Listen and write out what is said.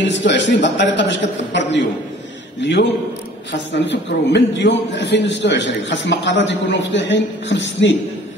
2026 بهذه الطريقة باش كتدبر اليوم. اليوم خاصنا نفكروا من اليوم ل 2026، خاص المقرات يكونوا مفتوحين 5 سنين.